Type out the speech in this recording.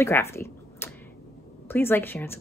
Crafty. Please like, share, and subscribe.